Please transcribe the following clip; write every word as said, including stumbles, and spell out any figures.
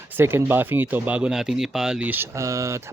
Second buffing ito bago natin i-polish at.